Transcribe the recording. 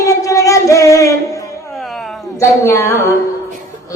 চলে গেলেন। যাইয়া।